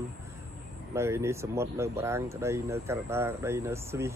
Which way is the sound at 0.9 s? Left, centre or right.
Centre.